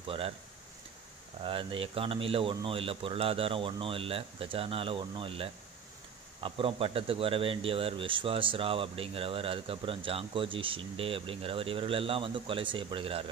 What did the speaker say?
போகிறார். இந்த எக்கானமியில் ஒன்றும் இல்லை, பொருளாதாரம் ஒன்றும் இல்லை, கஜானாவில் ஒன்றும் இல்லை. அப்புறம் பட்டத்துக்கு வர வேண்டியவர் விஸ்வாஸ் ராவ் அப்படிங்கிறவர், அதுக்கப்புறம் ஜாங்கோஜி ஷிண்டே அப்படிங்கிறவர், இவர்களெல்லாம் வந்து கொலை செய்யப்படுகிறார்கள்.